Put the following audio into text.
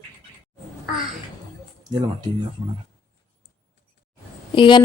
ಇಲ್ಲಮ್ಮ, TV off ಮಾಡೋಣ. ಈಗ.